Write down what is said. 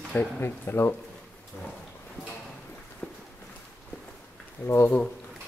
Hey, hey, hello. Hello.